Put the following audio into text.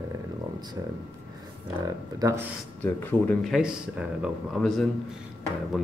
In the long term. But that's the Couldom case, available from Amazon.